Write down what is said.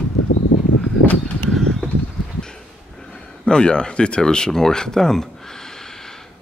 Nou ja, dit hebben ze mooi gedaan.